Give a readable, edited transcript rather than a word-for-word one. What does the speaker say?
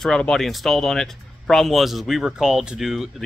Throttle body installed on it. Problem was, is we were called to do